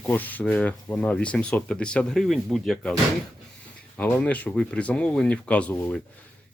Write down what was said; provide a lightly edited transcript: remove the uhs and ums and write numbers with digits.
Коштує вона 850 гривень, будь-яка з них. Головне, щоб ви при замовленні вказували.